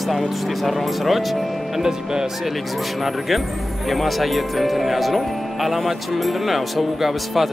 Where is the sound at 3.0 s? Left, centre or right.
Centre.